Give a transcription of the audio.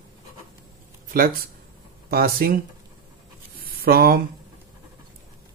Flux passing from